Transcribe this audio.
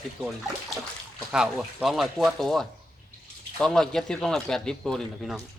ตัวนี่ ข้าวๆโอ้200กว่าตัว270 280ตัวนี่นะพี่น้อง